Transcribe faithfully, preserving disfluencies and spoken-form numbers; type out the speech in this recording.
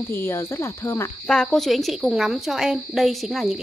Thì rất là thơm ạ. Và cô chú anh chị cùng ngắm cho em, đây chính là những